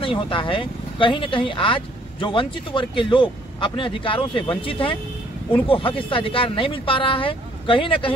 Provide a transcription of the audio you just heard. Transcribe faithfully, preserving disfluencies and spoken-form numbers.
नहीं होता है। कहीं न कहीं आज जो वंचित वर्ग के लोग अपने अधिकारों से वंचित हैं, उनको हक हिस्सा अधिकार नहीं मिल पा रहा है। कहीं न कहीं।